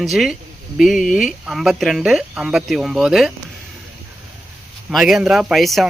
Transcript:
5 BE 5259 Mahindra 57.